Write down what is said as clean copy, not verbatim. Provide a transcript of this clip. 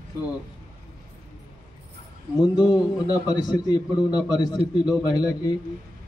So ముందు ఉన్న పరిస్థితి, ఇప్పుడు ఉన్న పరిస్థితిలో మహిళకి.